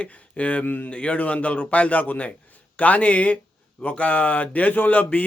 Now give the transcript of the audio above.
700 రూపాయల దాకా ఉన్నాయి. కానీ ఒక దేశంలో బియ్యం.